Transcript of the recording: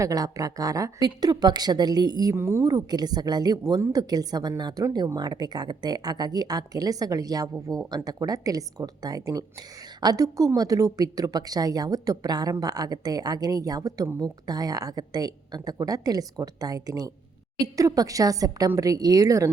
ಪ್ರಕಾರ ಪಿತೃಪಕ್ಷದಲ್ಲಿ ಈ ಮೂರು ಕೆಲಸಗಳಲ್ಲಿ ಒಂದು ಕೆಲಸವನ್ನಾದರೂ ನೀವು ಮಾಡಬೇಕಾಗತ್ತೆ. ಹಾಗಾಗಿ ಆ ಕೆಲಸಗಳು ಯಾವುವು ಅಂತ ಕೂಡ ತಿಳಿಸ್ಕೊಡ್ತಾ ಇದ್ದೀನಿ. ಅದಕ್ಕೂ ಮೊದಲು ಪಿತೃಪಕ್ಷ ಯಾವತ್ತು ಪ್ರಾರಂಭ ಆಗುತ್ತೆ, ಹಾಗೆಯೇ ಯಾವತ್ತು ಮುಕ್ತಾಯ ಆಗುತ್ತೆ ಅಂತ ಕೂಡ ತಿಳಿಸ್ಕೊಡ್ತಾ ಇದ್ದೀನಿ. ಪಿತೃಪಕ್ಷ ಸೆಪ್ಟೆಂಬರ್ 7ರಂದು.